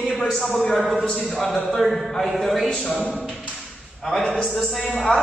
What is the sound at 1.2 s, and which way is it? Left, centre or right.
A man's voice, centre.